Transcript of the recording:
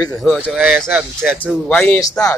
And hugged your ass out and tattooed. Why you ain't stop?